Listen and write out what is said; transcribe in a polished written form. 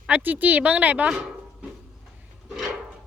เอาจีจีเบิ่งได้บ่?